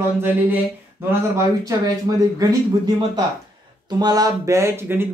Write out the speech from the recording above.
Launch झालेली आहे. 2022च्या बॅचमध्ये गणित बुद्धिमत्ता तुम्हाला बॅच गणित.